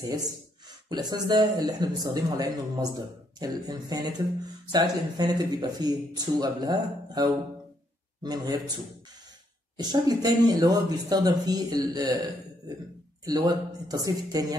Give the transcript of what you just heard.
أساس، والاساس ده اللي إحنا بنستخدمه على انه المصدر، ال infinitive. ساعات ال infinitive بيبقى فيه to قبلها أو من غير to. الشكل الثاني اللي هو بيستخدم فيه اللي هو التصريف الثاني.